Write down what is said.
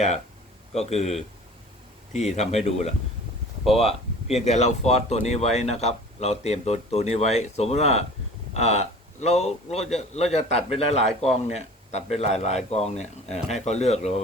ยากก็คือ ที่ทำให้ดูละ เพราะว่าเพียงแต่เรา force ตัวนี้ไว้นะครับ เราเตรียมตัวนี้ไว้ สมมติว่า เราจะตัดไปหลายๆกองเนี่ย ตัดไปหลายๆกองเนี่ยให้เขาเลือกเรา